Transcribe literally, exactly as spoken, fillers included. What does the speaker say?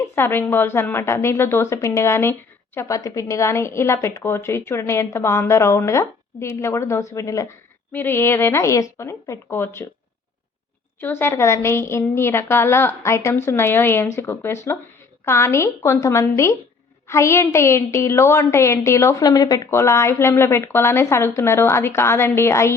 Serving bowls అనమాట. దీంట్లో దోశ పిండి కానీ చపాతీ పిండి కానీ ఇలా పెట్టుకోవచ్చు. ఇది చూడండి ఎంత బాగుందో రౌండ్గా. దీంట్లో కూడా దోశ పిండిలో మీరు ఏదైనా వేసుకొని పెట్టుకోవచ్చు. చూశారు కదండి ఎన్ని రకాల ఐటమ్స్ ఉన్నాయో ఏఎంసీ కుక్వేర్స్లో. కానీ కొంతమంది హై అంటే ఏంటి, లో అంటే ఏంటి, లో ఫ్లేమ్లో పెట్టుకోవాలా హై ఫ్లేమ్లో పెట్టుకోవాలా అనేసి అడుగుతున్నారు. అది కాదండి, హై.